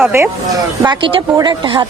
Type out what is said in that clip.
হবে, বাকিটা পুরোটা হাত।